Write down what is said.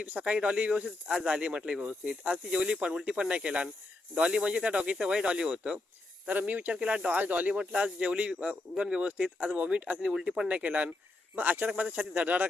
सकाळी डॉली व्यवस्थित आज झाली म्हटलं व्यवस्थित. आज ती जेवली पण, उलटी पण नाही केला. डॉली म्हणजे त्या डॉगीचं वय डॉली होतं. तर मी विचार केला, आज डॉली म्हटलं आज जेवली पण व्यवस्थित, आज वॉमिट आज उलटी पण नाही केला. मग अचानक माझ्या छातीत धडधडा.